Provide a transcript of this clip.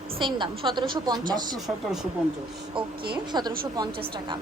Same দাম 1750। মাত্র 1750। ওকে, 1750 টাকা।